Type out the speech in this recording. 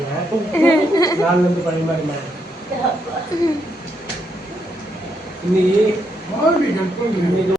நாலுலேருந்து பழைய மாதிரி மாறும். இன்னைக்கு.